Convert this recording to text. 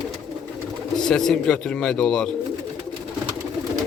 Seçib götürmək də olar.